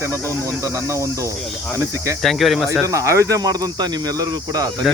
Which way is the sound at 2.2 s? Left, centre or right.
Centre.